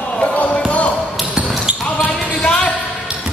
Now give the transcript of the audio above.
跑快啲，仔！